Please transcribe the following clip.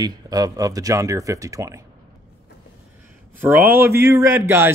Of the John Deere 5020. For all of you red guys